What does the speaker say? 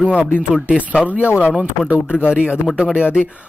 அப்படின்னு சொல்லிட்டு சரியாக ஒரு அனௌன்ஸ்மெண்ட்டை விட்டுருக்காரு. அது மட்டும் கிடையாது,